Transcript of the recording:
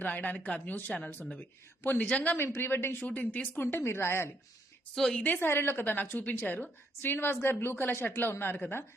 రాయడానికి కాదు news channels ఉన్నవి. నిజంగా మేము pre wedding shooting తీసుకుంటే మీరు రాయాలి. సో ఇదే శారీలో కదా నాకు చూపించారు. శ్రీనివాస్ గారు blue colour shirt లో ఉన్నారు కదా.